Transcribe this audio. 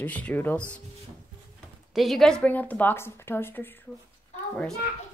Strudels. Did you guys bring up the box of toaster strudels? Where is it?